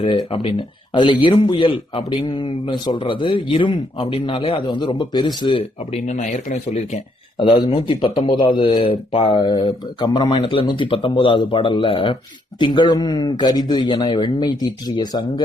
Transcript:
அப்படின்னு. அதுல இரும்புயல் அப்படின்னு சொல்றது, இரும் அப்படின்னாலே அது வந்து ரொம்ப பெருசு அப்படின்னு நான் ஏற்கனவே சொல்லியிருக்கேன். அதாவது 119வது கம்பராமாயணத்துல 119வது பாடல்ல திங்களும் கரிது என வெண்மை தீற்றிய சங்க